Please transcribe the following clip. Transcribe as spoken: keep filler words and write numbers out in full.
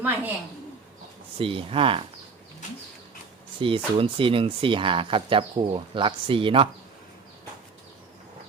มาแห้ง สี่ห้า สี่ศูนย์สี่หนึ่งสี่ห้าครับจับคู่หลักสี่เนาะ